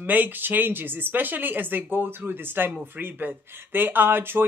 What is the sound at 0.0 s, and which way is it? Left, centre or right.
Speech, right.